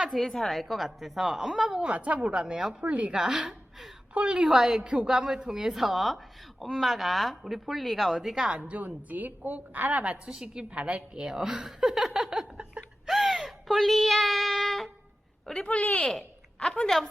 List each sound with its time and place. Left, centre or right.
0.0 s a sound: centre
0.3 s a woman's voice: centre
1.8 s a woman's voice: right
4.4 s a woman's voice: centre
8.4 s a woman's voice: right
13.1 s a sound: centre
15.4 s speech: centre
15.7 s speech: left
16.1 s a woman's voice: centre